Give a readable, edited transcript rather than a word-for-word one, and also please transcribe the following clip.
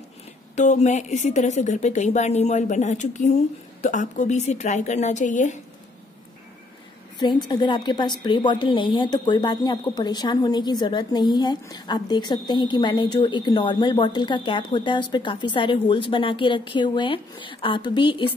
तो मैं इसी तरह से घर पे कई बार नीम ऑयल बना चुकी हूँ, तो आपको भी इसे ट्राई करना चाहिए। फ्रेंड्स, अगर आपके पास स्प्रे बॉटल नहीं है तो कोई बात नहीं, आपको परेशान होने की ज़रूरत नहीं है। आप देख सकते हैं कि मैंने जो एक नॉर्मल बॉटल का कैप होता है उस पर काफ़ी सारे होल्स बना के रखे हुए हैं। आप भी इस